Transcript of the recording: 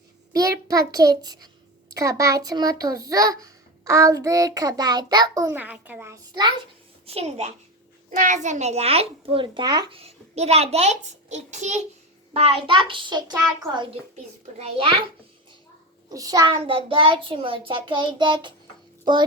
Bir paket kabartma tozu, aldığı kadar da un arkadaşlar. Şimdi malzemeler burada. Bir adet 2 bardak şeker koyduk biz buraya. Şu anda 4 yumurta kırdık.